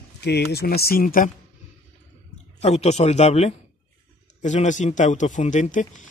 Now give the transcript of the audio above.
Que es una cinta autosoldable, es una cinta autofundente.